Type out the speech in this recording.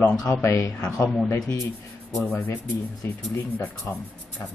ลองเข้าไปหาข้อมูลได้ที่ www.bmctooling.com ครับ